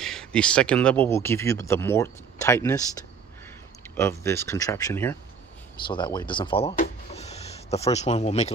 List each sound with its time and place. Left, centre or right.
0.0 s speech: centre
3.9 s speech: centre